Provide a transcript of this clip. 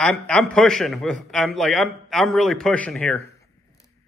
I'm pushing with, I'm really pushing here.